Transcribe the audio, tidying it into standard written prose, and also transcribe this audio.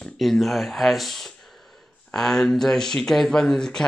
in her house, and she gave one of the